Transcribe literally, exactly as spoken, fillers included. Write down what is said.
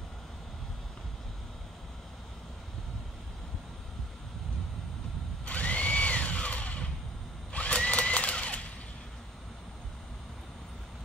(no speech)